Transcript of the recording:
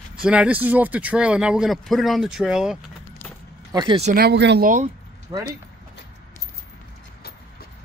So now this is off the trailer. Now we're going to put it on the trailer. Okay, so now we're going to load. Ready?